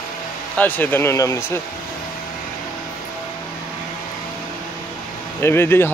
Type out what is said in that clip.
Her şeyden önemlisi ebedi.